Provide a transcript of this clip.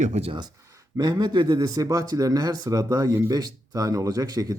Yapacağız. Mehmet ve dedesi bahçelerine her sırada 25 tane olacak şekilde.